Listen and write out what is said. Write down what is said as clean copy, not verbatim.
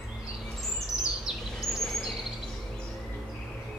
(no speech)